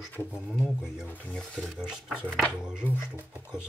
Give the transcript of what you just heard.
Чтобы много, я вот некоторые даже специально заложил, чтобы показать.